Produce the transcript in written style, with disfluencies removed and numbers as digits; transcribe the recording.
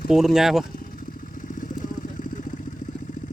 ปู่รุ่นย่าบ่